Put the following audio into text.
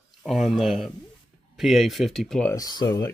on the PA50 Plus. So that